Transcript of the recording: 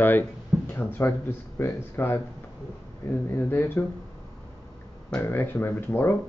I can try to describe in a day or two. Maybe tomorrow.